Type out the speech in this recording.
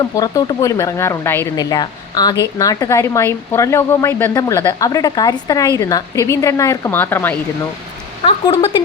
പുറത്തോട്ട് പോലും ഇറങ്ങാറുണ്ടായിരുന്നില്ല. ആകെ നാട്ടുകാരുമായും പുറംലോകവുമായി ബന്ധമുള്ളത് അവരുടെ കാര്യസ്ഥനായിരുന്ന രവീന്ദ്രൻ നായർക്ക് മാത്രമായിരുന്നു. ആ കുടുംബത്തിന്റെ.